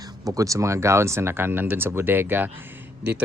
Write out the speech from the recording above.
Bukod sa mga gowns na nandun sa bodega. Dito.